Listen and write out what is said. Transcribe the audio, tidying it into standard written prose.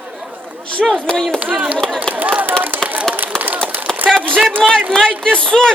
Що з моїм сином? Та вже майте совість.